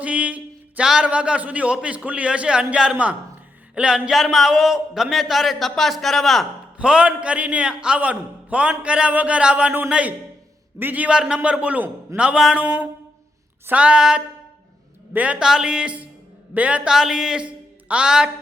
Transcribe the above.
થી 4 વાગ્યા સુધી ઓફિસ ખુલ્લી હશે અંજારમાં. એટલે અંજારમાં આવો ગમે તારે તપાસ કરાવવા, ફોન કરીને આવવાનું, ફોન કર્યા વગર આવવાનું નહીં. બીજી વાર નંબર બોલું, 99 7 42 42 8.